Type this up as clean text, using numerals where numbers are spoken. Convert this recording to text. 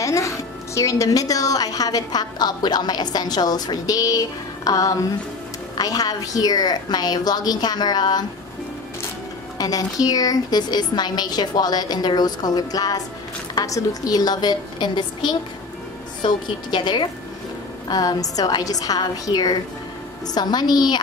Here in the middle, I have it packed up with all my essentials for the day. I have here my vlogging camera. And then here, this is my makeshift wallet in the rose colored glass. Absolutely love it in this pink. So cute together. So I just have here some money.